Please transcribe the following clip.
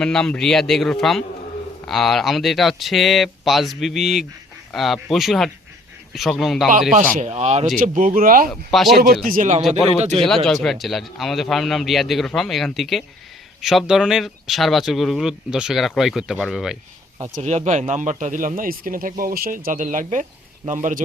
নাম Riyad agro farm. আর আমাদের এটা হচ্ছে পাঁচবিবি পশুর হাট সংলগ্ন আমাদের এই পাশে। আর হচ্ছে বগুড়া পাশের পরবর্তী জেলা আমাদের, পরবর্তী জেলা জয়পুরহাট জেলা। আমাদের ফার্মের নাম রিয়াদ এগ্রো ফার্ম। এখান থেকে সব ধরনের সার বাছুর গরুগুলো দর্শকেরা ক্রয় করতে পারবে ভাই। আচ্ছা রিয়াদ ভাই, নাম্বারটা দিলাম না, স্ক্রিনে থাকবে অবশ্যই, যাদের লাগবে নাম্বার।